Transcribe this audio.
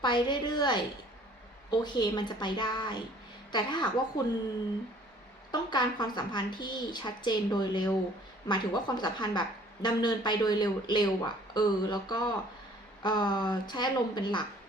ไปเรื่อยๆ โอเคมันจะไปได้แต่ถ้าหากว่าคุณ ต้องการความสัมพันธ์ที่ชัดเจนโดยเร็ว หมายถึงว่าความสัมพันธ์แบบดำเนินไปโดยเร็วเร็วอะเออ แล้วก็ ใช้อารมณ์เป็นหลัก